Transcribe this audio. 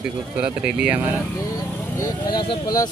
खूबसूरत रैली है हमारा। 1000 से प्लस।